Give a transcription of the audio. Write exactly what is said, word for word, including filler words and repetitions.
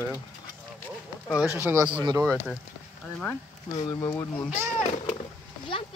Oh, there's some sunglasses in the door right there. Are they mine? No, they're my wooden ones.